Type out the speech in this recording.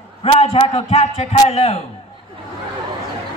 राजा को कैप्चर कर लो।